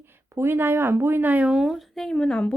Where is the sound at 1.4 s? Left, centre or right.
Centre.